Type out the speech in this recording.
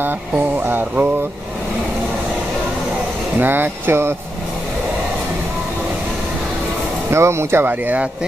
Ajo, arroz, nachos. No veo mucha variedad, ¿eh?